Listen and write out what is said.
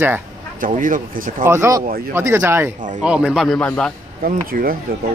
就呢度，其實靠呢個位啫嘛。哦，呢個就係。係。哦，明白明白明白。跟住咧就到。